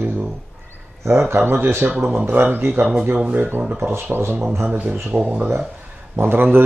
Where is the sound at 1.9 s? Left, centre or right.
Right.